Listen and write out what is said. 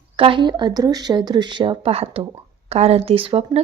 काही अदृश्य दृश्य पाहतो, कारण ती स्वप्न.